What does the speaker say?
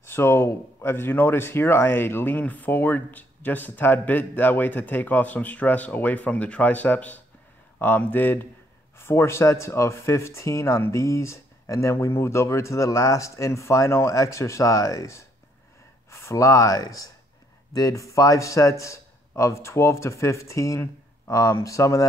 So as you notice here, I lean forward just a tad bit, that way to take off some stress away from the triceps. Did 4 sets of 15 on these, and then we moved over to the last and final exercise, flies. Did 5 sets of 12 to 15. Some of